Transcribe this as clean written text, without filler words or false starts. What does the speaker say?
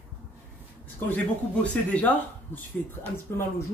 Parce que comme j'ai beaucoup bossé déjà, je me suis fait un petit peu mal au genou.